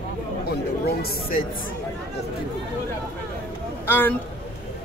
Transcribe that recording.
On the wrong set of people. And